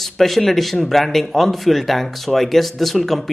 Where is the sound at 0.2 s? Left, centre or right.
Centre.